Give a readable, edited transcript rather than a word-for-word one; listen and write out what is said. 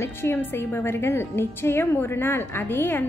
அலட்சியம் செய்பவர்கள் நிச்சயம் ஒரு நாள் அதே.